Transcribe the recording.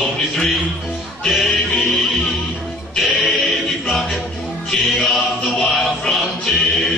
Only three. Davy, Davy Crockett, king of the wild frontier.